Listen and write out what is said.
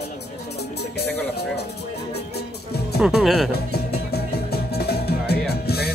Aquí tengo la prueba. Todavía.